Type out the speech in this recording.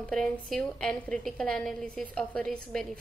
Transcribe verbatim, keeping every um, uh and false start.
Comprehensive and critical analysis of a risk benefit.